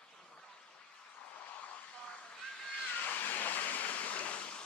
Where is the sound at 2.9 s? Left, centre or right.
Left.